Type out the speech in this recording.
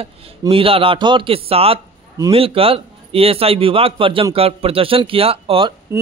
मीरा राठौर के साथ मिलकर एएसआई विभाग पर जमकर प्रदर्शन किया और।